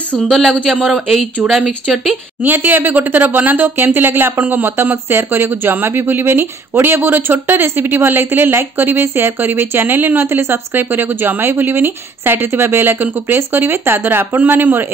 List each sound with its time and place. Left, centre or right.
0.3 s speech: centre
2.4 s speech: right
10.2 s speech: right